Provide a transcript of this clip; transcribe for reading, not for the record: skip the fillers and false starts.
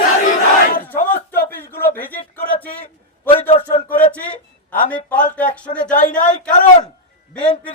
সমস্ত অফিসগুলো ভিজিট করেছি, পরিদর্শন করেছি। আমি পাল্টা অ্যাকশনে যাই নাই, কারণ বিএনপির।